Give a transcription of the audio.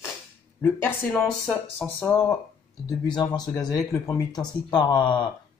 Le RC Lens s'en sort 2-1 face au Gazélec. Le premier but inscrit par